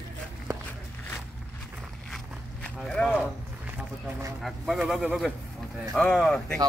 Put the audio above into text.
Hello. Apa kabar? Bagus, bagus, bagus. Okay. Oh, thank you.